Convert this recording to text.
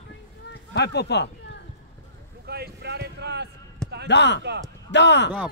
Hai, Popa! Luca, ești prea retras! Da! Da! Bravo.